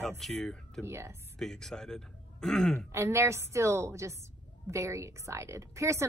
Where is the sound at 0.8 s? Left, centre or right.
Right.